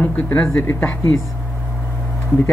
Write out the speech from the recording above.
ممكن تنزل التحديث.